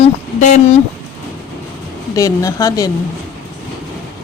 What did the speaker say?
เด่น เด่นนะคะ เด่น